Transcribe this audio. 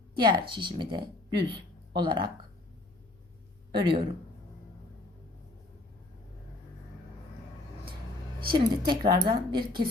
Diğer şişimi de düz olarak örüyorum. Şimdi tekrardan bir kesim.